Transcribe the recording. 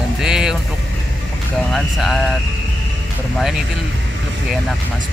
Nanti untuk pegangan saat bermain itu lebih enak Mas.